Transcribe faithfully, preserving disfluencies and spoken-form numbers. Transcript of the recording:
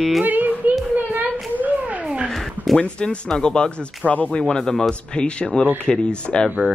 What do you think, Luna? Come here. Winston Snugglebugs is probably one of the most patient little kitties ever.